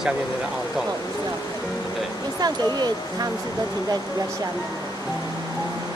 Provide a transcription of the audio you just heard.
下面那个凹洞。哦，我知道。对。因为上个月他们是都停在比较下面。